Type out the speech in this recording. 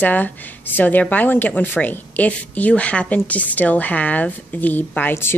So they're buy one, get one free. If you happen to still have the buy two,